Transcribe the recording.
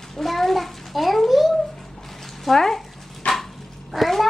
Down the ending. What?